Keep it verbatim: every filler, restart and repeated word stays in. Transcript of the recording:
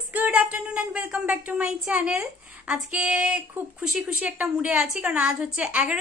Good afternoon and welcome back to my channel. আজকে খুব খুশি খুশি একটা মুডে আছি, কারণ আজ হচ্ছে এগারো।